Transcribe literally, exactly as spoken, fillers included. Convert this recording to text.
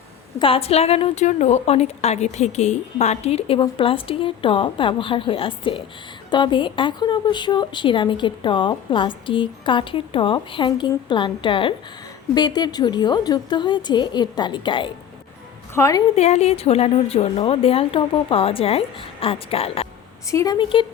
গাছ লাগানোর জন্য অনেক আগে থেকেই মাটির এবং প্লাস্টিকের টব ব্যবহার হয়ে আসছে। তবে এখন অবশ্য সিরামিকের টব, প্লাস্টিক, কাঠের টব, হ্যাঙ্গিং প্লান্টার, বেতের ঝুড়িও যুক্ত হয়েছে এর তালিকায়। ঘরের দেয়ালে ঝোলানোর জন্য দেয়াল টবও পাওয়া যায় আজকাল। সিরামিকের।